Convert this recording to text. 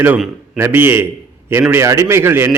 மேலும் நபியே, என்னுடைய அடிமைகள் என்னை